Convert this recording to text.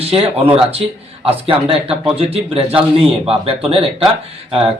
সে অনড় আছি। আজকে আমরা একটা পজিটিভ রেজাল্ট নিয়ে বা বেতনের একটা।